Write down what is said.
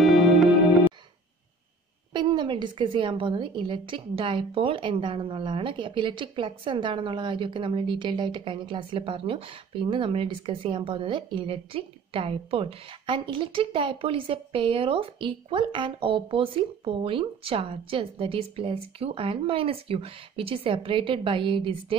അപ്പോൾ ഇന്ന് നമ്മൾ ഡിസ്കസ് ചെയ്യാൻ പോകുന്നത് ഇലക്ട്രിക് ഡൈപോൾ എന്താണെന്നുള്ളതാണ്. അപ്പോൾ ഇലക്ട്രിക് ഫ്ലക്സ് എന്താണെന്നുള്ള കാര്യമൊക്കെ നമ്മൾ ഡീറ്റെയിൽഡ് ആയിട്ട് കഴിഞ്ഞ ക്ലാസ്സിൽ പറഞ്ഞു. അപ്പോൾ ഇന്ന് നമ്മൾ ഡിസ്കസ് ചെയ്യാൻ പോകുന്നത് electric dipole. And electric dipole is a pair of equal and opposite point charges, that is plus Q and minus Q, which is separated by a distance.